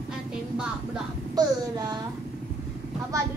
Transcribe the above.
Ah, tembak budak apa lah. Apa?